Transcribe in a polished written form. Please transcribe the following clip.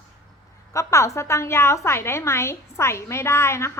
กระเป๋าสตางค์ยาวใส่ได้ไหม ใส่ไม่ได้นะคะ